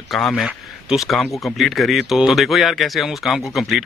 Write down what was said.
काम है तो उस काम को कंप्लीट करी। तो देखो यार कैसे हम उस काम को कंप्लीट।